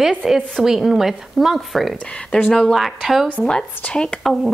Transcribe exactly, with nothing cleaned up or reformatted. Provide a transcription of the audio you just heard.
This is sweetened with monk fruit. There's no lactose. Let's take a